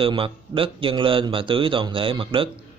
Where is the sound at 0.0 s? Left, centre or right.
Right.